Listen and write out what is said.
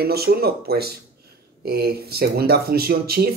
Menos 1, pues segunda función shift.